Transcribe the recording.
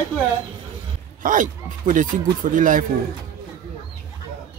Hi, people dey still good for the life oh.